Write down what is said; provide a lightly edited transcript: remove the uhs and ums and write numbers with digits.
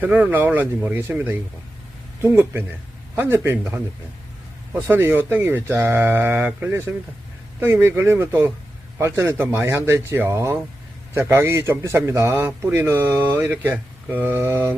세로로 나올란지 모르겠습니다. 이거 봐. 둥근배네. 한접배입니다. 한접배. 선이 요 덩이에 쫙 걸렸습니다. 덩이에 걸리면 또 발전을 또 많이 한다 했지요. 자, 가격이 좀 비쌉니다. 뿌리는 이렇게.